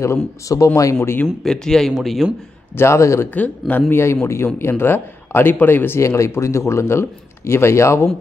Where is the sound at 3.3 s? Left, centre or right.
Left.